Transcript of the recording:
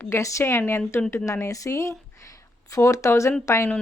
Guess చేయండి ఎంత ఉంటుందనేసి. 4000 పైన.